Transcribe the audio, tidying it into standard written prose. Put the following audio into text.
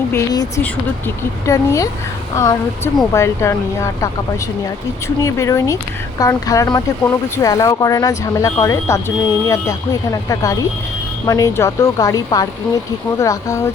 বেরিয়েছি শুধু টিকিটটা নিয়ে আর হচ্ছে মোবাইলটা নিয়ে, আর টাকা পয়সা নিয়ে, আর কিচ্ছু নিয়ে বেরোয়নি, কারণ খেলার মাঠে কোনো কিছু অ্যালাউ করে না, ঝামেলা করে, তার জন্য নিয়ে। আর দেখো এখানে একটা গাড়ি, মানে যত গাড়ি পার্কিংয়ে ঠিকমতো রাখা হয়েছে।